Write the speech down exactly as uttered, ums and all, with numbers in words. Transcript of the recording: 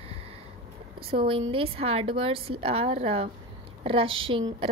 So in this, hard words are uh, rushing.